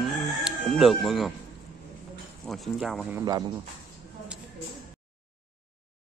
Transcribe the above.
Cũng được mọi người. Rồi, xin chào và hẹn gặp lại mọi người.